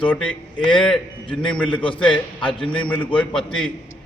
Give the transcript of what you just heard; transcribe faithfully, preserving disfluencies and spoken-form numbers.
తోటి ఏ జిన్నింగ్ మిల్లుకి వస్తే ఆ జిన్నింగ్ మిల్లుకి పోయి పత్తి.